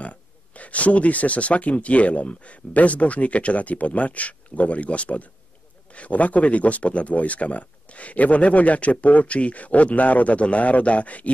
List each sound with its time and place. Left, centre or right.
0.6 s speech: left